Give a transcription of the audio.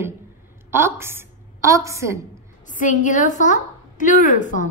Ox, oxen. Singular form, plural form.